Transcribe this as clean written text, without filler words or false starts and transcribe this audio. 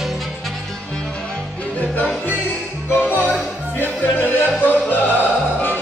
Y de Tampico voy, siempre me de acordar.